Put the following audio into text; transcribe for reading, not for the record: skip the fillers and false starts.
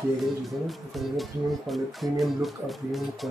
किए गए, ठीक है ना। तो premium quality, premium look और प्रीमियम।